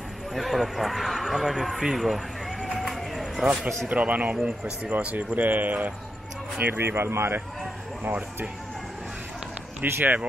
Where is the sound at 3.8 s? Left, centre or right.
Right.